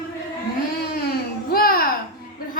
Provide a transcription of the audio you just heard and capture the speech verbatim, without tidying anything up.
হুম, বাহ।